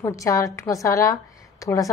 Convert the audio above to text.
चाट मसाला, थोड़ा सा।